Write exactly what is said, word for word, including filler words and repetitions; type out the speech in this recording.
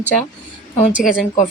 চা। আমি ঠিক আছে, আমি কফি।